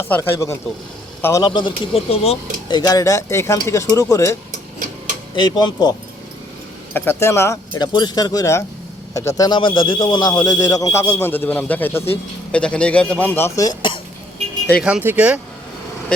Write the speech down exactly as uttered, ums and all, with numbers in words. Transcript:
আছাড় খাইব কিন্তু। তাহলে আপনাদের কি করতে হবো, এই গাড়িটা এইখান থেকে শুরু করে এই পম্প একটা তেনা, এটা পরিষ্কার করে একটা তেনা বান্ধা দিতে হবো, না হলে যে এরকম কাগজ বান্ধা দিবেন। আমি দেখাইতেছি, এই দেখেন এই গাড়িতে বান্ধা আছে, এইখান থেকে।